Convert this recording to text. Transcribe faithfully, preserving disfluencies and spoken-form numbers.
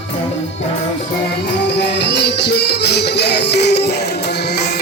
సంతోషముగా ఇచ్చు నిత్య సుఖము.